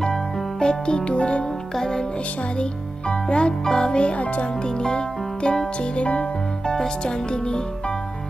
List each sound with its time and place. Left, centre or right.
0.0 s music: left
1.8 s music: centre
3.1 s music: left
4.0 s music: left
4.8 s music: left